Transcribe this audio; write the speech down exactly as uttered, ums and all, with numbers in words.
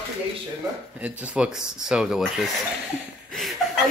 Creation. It just looks so delicious.